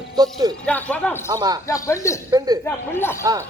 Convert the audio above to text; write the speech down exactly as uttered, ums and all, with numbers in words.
சொத்து. என் சொகம். ஆமா. என் bend. Bend. என் பிள்ளை. ஆ.